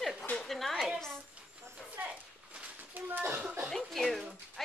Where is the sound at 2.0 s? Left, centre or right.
Right.